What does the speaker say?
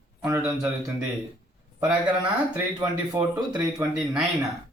ఉండటం జరుగుతుంది. ప్రకరణ 324 to 329.